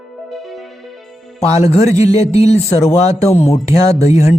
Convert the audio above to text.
पालघर जिल्ह्यातील सर्वात मोठ्या दहीहंडी.